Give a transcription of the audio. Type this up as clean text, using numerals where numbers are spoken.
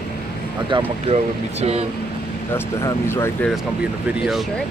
I got my girl with me too. That's the homies right there that's gonna be in the video.